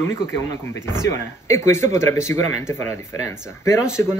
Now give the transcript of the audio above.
L'unico che ha una competizione. E questo potrebbe sicuramente fare la differenza. Però secondo